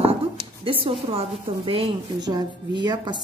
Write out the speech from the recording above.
Desse outro lado também, eu já havia passado.